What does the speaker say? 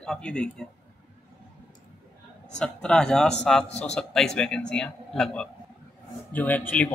आप ये देखिए, 17,727 वैकेंसियाँ लगभग, जो एक्चुअली।